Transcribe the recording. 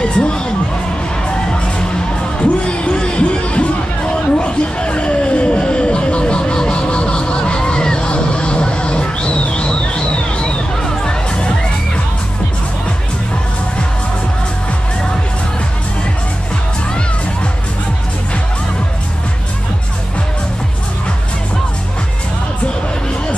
One. Queen on Rocket Mary.